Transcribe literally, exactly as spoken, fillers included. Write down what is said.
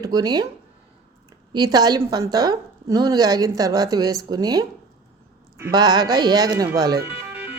పెట్టుకుని ఈ తాలింపు అంతా నూనె కాగిన తర్వాత వేసుకుని బాగా ఏగనివ్వాలి.